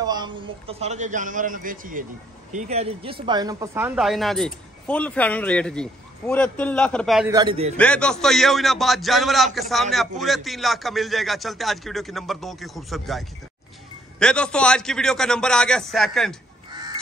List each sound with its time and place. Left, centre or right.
0.0 s a man's voice: centre
7.2 s speech: centre
7.7 s speech: centre
14.2 s speech: centre
16.7 s crow: centre